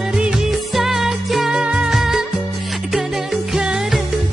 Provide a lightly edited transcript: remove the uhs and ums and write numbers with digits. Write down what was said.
Saja. Kadang-kadang.